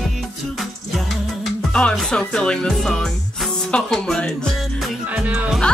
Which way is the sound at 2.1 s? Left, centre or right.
Centre.